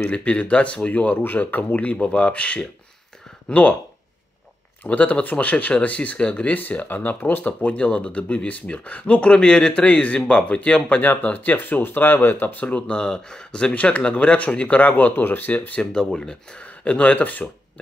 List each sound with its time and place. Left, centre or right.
0.1 s speech: left
1.1 s speech: left
4.8 s speech: left
6.6 s speech: left
7.7 s speech: left
11.0 s speech: left
15.9 s speech: centre
16.6 s speech: left